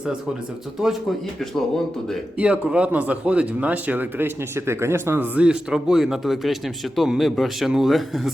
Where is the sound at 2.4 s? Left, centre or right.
Centre; by 5.3 s right.